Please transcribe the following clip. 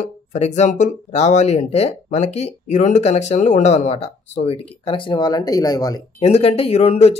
For example రావాలి అంటే మనకి ఈ రెండు కనెక్షన్లు ఉండవు అనమాట. సో వీటికి కనెక్షన్ ఇవ్వాలంటే ఇలా ఇవ్వాలి, ఎందుకంటే ఈ రెండు.